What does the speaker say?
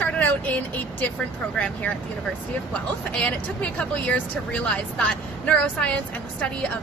Started out in a different program here at the University of Guelph, and it took me a couple years to realize that neuroscience and the study of